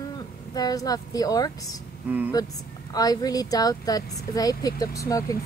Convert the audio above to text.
There's left the orcs, but I really doubt that they picked up smoking.